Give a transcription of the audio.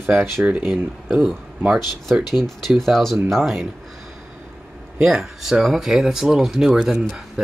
Manufactured in, March 13th, 2009. Yeah, so, okay, that's a little newer than the